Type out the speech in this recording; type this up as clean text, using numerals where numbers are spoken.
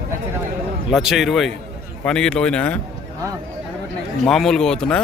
1,20,000. పని గిట్ల పోయినా? మామూలుగా పోతున్నా?